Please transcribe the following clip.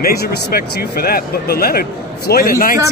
Major respect to you for that. But Leonard, Floyd at 19.